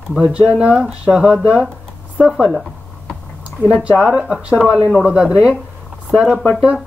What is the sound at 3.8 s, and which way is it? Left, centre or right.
Speech, centre.